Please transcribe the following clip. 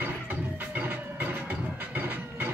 (no speech)